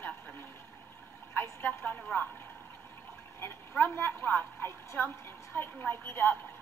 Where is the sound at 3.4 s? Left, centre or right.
Left.